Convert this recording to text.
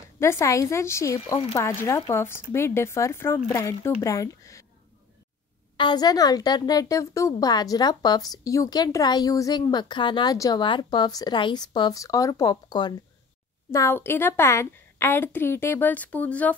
The size and shape of bajra puffs may differ from brand to brand. As an alternative to bajra puffs, you can try using makhana, jawar puffs, rice puffs or popcorn. Now in a pan, add 3 tablespoons of